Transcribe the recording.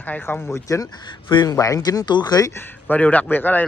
2019, phiên bản chính túi khí. Và điều đặc biệt ở đây.